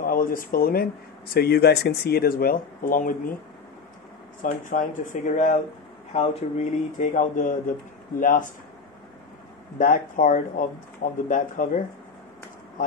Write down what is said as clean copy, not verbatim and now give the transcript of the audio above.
I will just film it so you guys can see it as well along with me. So I'm trying to figure out how to really take out the last back part of the back cover.